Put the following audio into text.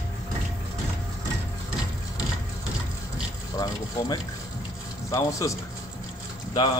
Правим го по-мек. Само съска. Даваме.